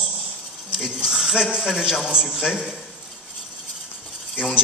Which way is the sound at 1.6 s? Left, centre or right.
Centre.